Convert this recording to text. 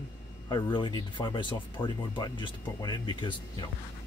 I really need to find myself a party mode button just to put one in because, you know,